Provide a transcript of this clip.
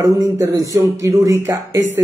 Para una intervención quirúrgica este